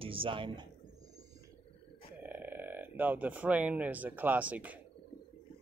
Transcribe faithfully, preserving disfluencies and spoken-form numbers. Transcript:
Design. Uh, now the frame is a classic.